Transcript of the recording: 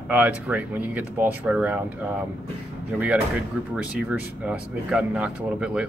It's great when you can get the ball spread around. We got a good group of receivers. So they've gotten knocked a little bit lately.